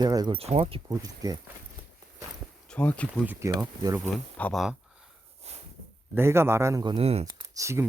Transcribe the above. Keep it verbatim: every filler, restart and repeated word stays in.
내가 이걸 정확히 보여줄게. 정확히 보여줄게요. 여러분, 봐봐. 내가 말하는 거는 지금.